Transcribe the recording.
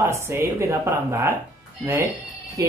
Passeio que dá para andar, né? Que